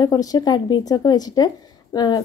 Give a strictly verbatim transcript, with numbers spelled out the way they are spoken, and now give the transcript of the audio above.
കുറച്ച് കട്ട് ബീഡ്സൊക്കെ വെച്ചിട്ട്.